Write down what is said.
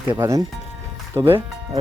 পারেন। তবে।